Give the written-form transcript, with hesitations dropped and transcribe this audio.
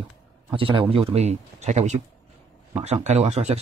好，接下来我们就准备拆开维修，马上开喽啊！刷下。